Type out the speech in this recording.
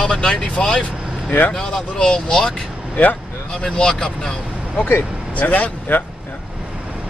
I'm at 95. Yeah. Now that little lock. Yeah. I'm in lockup now. Okay. See that? Yeah.